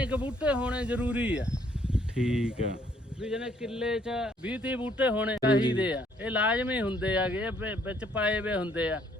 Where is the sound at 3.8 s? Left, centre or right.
Centre.